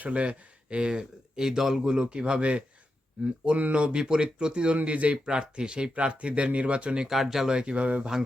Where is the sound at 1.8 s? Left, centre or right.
Right.